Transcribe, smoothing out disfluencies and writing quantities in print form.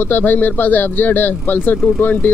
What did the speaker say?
होता है भाई मेरे पास FZ है, पल्सर 220।